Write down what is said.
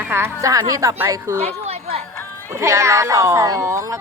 นะคะ สถานที่ต่อไปคือ ช่วยด้วย อุทยานร2 แล้ว